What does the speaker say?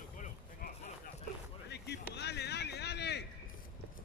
Dale, equipo, dale, dale, dale.